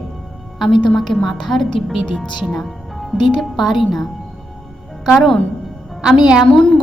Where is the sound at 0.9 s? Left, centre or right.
Centre.